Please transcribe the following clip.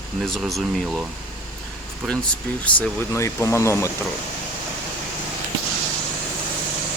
Незрозуміло. В принципі, все видно і по манометру.